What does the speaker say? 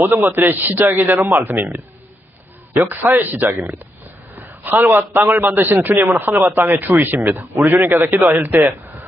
모든 것들의 시작이 되는 말씀입니다. 역사의 시작입니다. 하늘과 땅을 만드신 주님은 하늘과 땅의 주이십니다. 우리 주님께서 기도하실 때